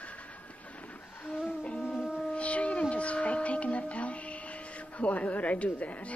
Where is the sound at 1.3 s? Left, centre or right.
Left.